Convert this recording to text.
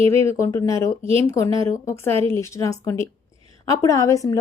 ఏవేవి కొంటున్నారో, ఏం కొన్నారో ఒకసారి లిస్టు రాసుకోండి. అప్పుడు ఆవేశంలో.